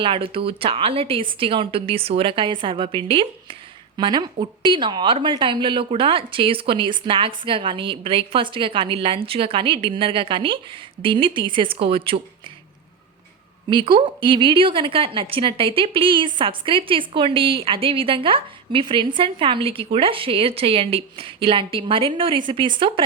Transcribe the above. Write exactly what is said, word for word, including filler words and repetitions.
ఆడుతూ చాలా టేస్టీగా ఉంటుంది సోరకాయ సర్వపిండి. మనం ఉట్టి నార్మల్ టైంలలో కూడా చేసుకొని స్నాక్స్గా కానీ, బ్రేక్ఫాస్ట్గా కానీ, లంచ్గా కానీ, డిన్నర్గా కానీ దీన్ని తీసేసుకోవచ్చు. మీకు ఈ వీడియో కనుక నచ్చినట్టయితే ప్లీజ్ సబ్స్క్రైబ్ చేసుకోండి. అదేవిధంగా మీ ఫ్రెండ్స్ అండ్ ఫ్యామిలీకి కూడా షేర్ చేయండి. ఇలాంటి మరెన్నో రెసిపీస్తో.